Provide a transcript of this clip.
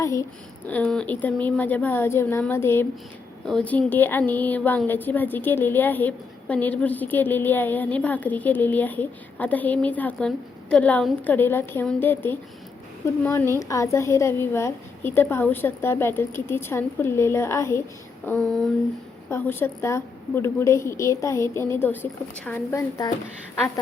आहे. इथं मी माझ्या जेवणामध्ये झिंगे आणि वांग्याची भाजी केलेली आहे, पनीर भुर्जी केलेली आहे आणि भाकरी केलेली आहे. आता हे मी झाकण लावून कडेला ठेवून देते. Good morning. आज आहे रविवार. इथं पाहू शकता बॅटर किती छान फुललेलं आहे. पाहू शकता बुडबुडेही येत आहेत आणि डोसे खूप छान बनतात. आता.